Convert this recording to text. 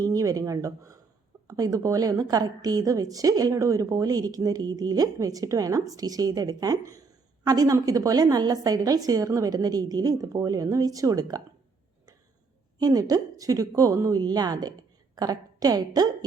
നീങ്ങി വരും കണ്ടോ. അപ്പോൾ ഇതുപോലെ ഒന്ന് കറക്റ്റ് ചെയ്ത് വെച്ച് എല്ലായിടും ഒരുപോലെ ഇരിക്കുന്ന രീതിയിൽ വെച്ചിട്ട് വേണം സ്റ്റിച്ച് ചെയ്തെടുക്കാൻ. ആദ്യം നമുക്കിതുപോലെ നല്ല സൈഡുകൾ ചേർന്ന് വരുന്ന രീതിയിൽ ഇതുപോലെ ഒന്ന് വെച്ച് കൊടുക്കാം. എന്നിട്ട് ചുരുക്കമോ ഒന്നും ഇല്ലാതെ കറക്റ്റായിട്ട്.